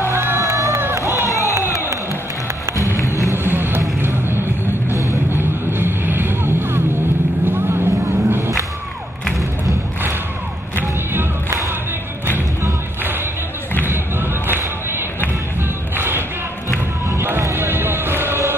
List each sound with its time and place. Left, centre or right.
0.1 s crowd: right
0.4 s crowd: right
0.7 s run: right
1.2 s a sound: left
3.0 s run: left
3.4 s vehicle: right
13.8 s a sound: right
16.0 s music: right
17.2 s a sound: right